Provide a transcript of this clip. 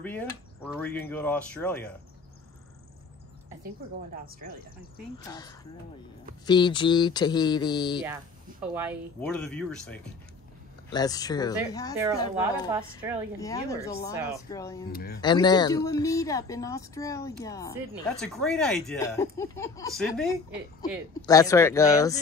Caribbean, or are we going to go to Australia? I think we're going to Australia. I think Australia. Fiji, Tahiti. Yeah, Hawaii. What do the viewers think? That's true. There are a lot of Australian viewers. There's a lot of Australians. Yeah. And then we could do a meetup in Australia. Sydney. That's a great idea. Sydney? That's where it goes.